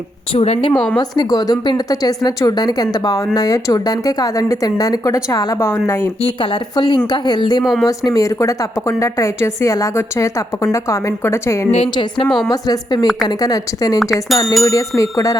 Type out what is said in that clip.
చూడండి, మోమోస్ని గోధుమ పిండితో చేసిన చూడడానికి ఎంత బాగున్నాయో. చూడడానికే కాదండి, తినడానికి కూడా చాలా బాగున్నాయి. ఈ కలర్ఫుల్ ఇంకా హెల్దీ మోమోస్ని మీరు కూడా తప్పకుండా ట్రై చేసి ఎలాగొచ్చాయో తప్పకుండా కామెంట్ కూడా చేయండి. నేను చేసిన మోమోస్ రెసిపీ మీకు కనుక నచ్చితే నేను చేసిన అన్ని వీడియోస్ మీకు కూడా.